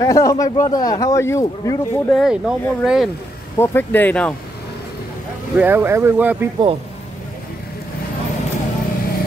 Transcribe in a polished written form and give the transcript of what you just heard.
Hello, my brother. How are you? Beautiful day. No more rain. Perfect day now. We have everywhere people.